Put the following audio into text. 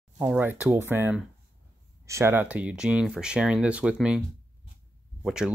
All right, Tool Fam. Shout out to Eugene for sharing this with me. What you're